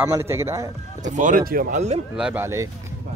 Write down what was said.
عملت يا جدعان. اتفارت يا معلم. الله يبقى عليك.